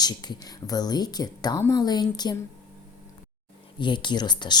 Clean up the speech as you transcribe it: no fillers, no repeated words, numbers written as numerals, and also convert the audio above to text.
Великі та маленькі, які розташовані.